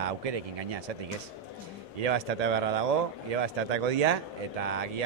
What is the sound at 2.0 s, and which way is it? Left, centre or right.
Speech, right.